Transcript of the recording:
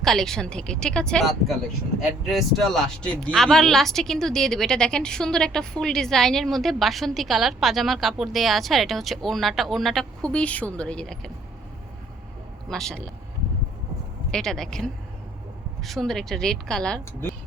Collection থেকে, ঠিক আছে? তাঁত কালেকশন। অ্যাড্রেসটা লাস্টে দিয়ে দিব। আবার লাস্টে কিন্তু দিয়ে দেবো। এটা দেখেন, সুন্দর একটা ফুল ডিজাইনের মধ্যে বাসন্তী কালার পাজামার কাপড় দেওয়া আছে। আর এটা হচ্ছে ওড়নাটা, ওড়নাটা খুবই সুন্দর। এই যে দেখেন, মাশাআল্লাহ। এটা দেখেন, সুন্দর একটা রেড কালার।